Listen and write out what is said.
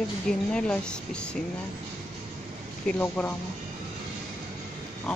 Եվ գինն էլ այսպիսին է կիլոգրամը։